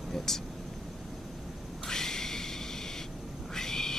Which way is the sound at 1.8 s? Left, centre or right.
Centre.